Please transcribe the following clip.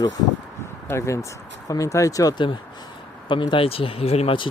Tak więc pamiętajcie o tym. Pamiętajcie, jeżeli macie